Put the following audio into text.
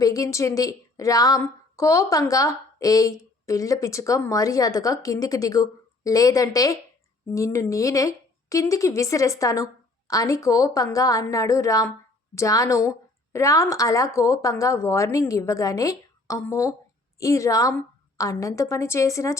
బిగించింది. రామ్ కోపంగా, ఏయ్ పిల్ల పిచ్చుక, మర్యాదగా కిందికి దిగు, లేదంటే నిన్ను నేనే కిందికి విసిరేస్తాను అని కోపంగా అన్నాడు రామ్. జాను రామ్ అలా కోపంగా వార్నింగ్ ఇవ్వగానే, అమ్మో ఈ రామ్ అన్నంత పని చేసినా.